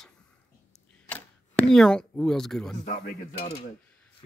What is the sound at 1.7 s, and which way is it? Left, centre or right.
Speech, centre.